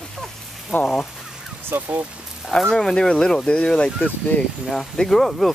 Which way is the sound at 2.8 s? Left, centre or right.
Centre.